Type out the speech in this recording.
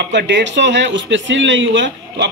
आपका 150 है उस पर सील नहीं हुआ तो आप।